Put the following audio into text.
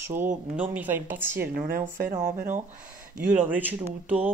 Non mi fa impazzire, non è un fenomeno. Io l'avrei ceduto.